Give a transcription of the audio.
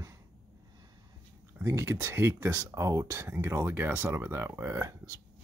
I think you could take this out and get all the gas out of it that way. Just